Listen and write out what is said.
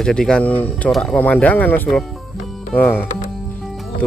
Jadikan corak pemandangan Mas Bro. Nah.